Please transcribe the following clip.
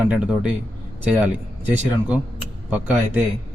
Content తోటి చేయాలి. చేసిరనుకో పక్కా అయితే.